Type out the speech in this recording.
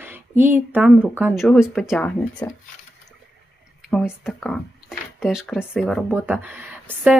І там рука чогось потягнеться. Ось така теж красива робота. Все.